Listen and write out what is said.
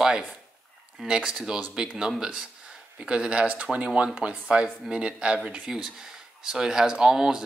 Next to those big numbers, because it has 21.5 minute average views. So it has almost